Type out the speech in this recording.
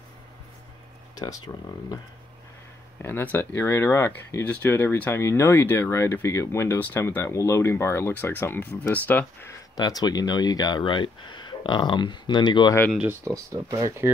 Test run. And that's it. You're ready to rock. You just do it every time. You know you did it right. If you get Windows 10 with that loading bar, it looks like something from Vista. That's what you know you got right. Then you go ahead and just, I'll step back here.